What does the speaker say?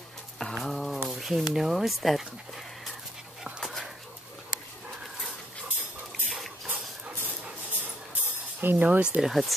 Oh, he knows that. He knows that Hudson.